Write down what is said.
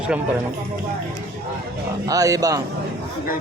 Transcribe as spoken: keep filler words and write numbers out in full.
Lang pa rin, no? Ah, iba.